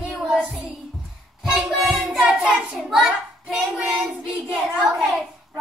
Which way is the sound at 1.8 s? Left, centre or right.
Centre.